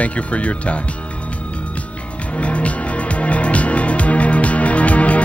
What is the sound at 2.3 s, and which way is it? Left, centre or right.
Music, left.